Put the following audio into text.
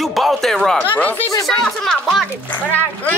You bought that rock, bro. She showed to my body, but I.